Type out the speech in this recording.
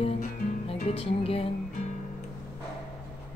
À Göttingen.